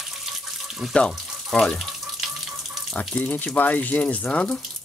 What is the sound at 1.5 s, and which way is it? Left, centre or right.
Speech, centre.